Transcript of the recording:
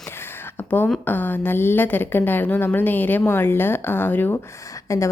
അപ്പം നല്ല തിരക്കുണ്ടായിരുന്നു. നമ്മൾ നേരെ മാളിൽ ആ ഒരു എന്താ.